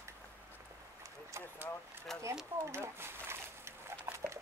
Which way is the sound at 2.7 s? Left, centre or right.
Right.